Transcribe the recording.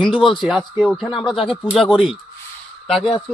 হিন্দু বলছি, আজকে ওখানে আমরা যাকে পূজা করি তাকে আজকে।